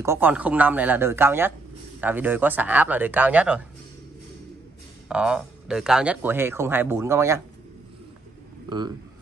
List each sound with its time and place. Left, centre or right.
0.0 s speech: centre
5.0 s speech: centre
8.6 s speech: centre